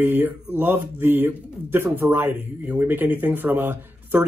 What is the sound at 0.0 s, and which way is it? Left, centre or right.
Speech, right.